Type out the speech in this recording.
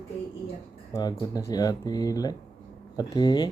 Kay iyak. Pagod na si Ate Eli. Ate.